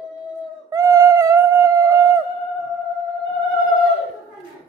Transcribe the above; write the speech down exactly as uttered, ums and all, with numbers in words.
(no speech)